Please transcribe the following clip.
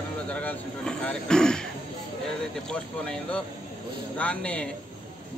జరగాల్సినటువంటి కార్యక్రమం ఏదైతే పోస్ట్పోన్ అయిందో దాన్ని.